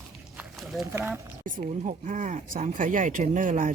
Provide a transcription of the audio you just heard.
ตัวเดิมครับ 065 3ขาใหญ่เทรนเนอร์ลาย